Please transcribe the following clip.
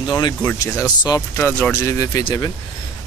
অনেক গর্জিয়াস আর soft georgette পেয়ে যাবেন।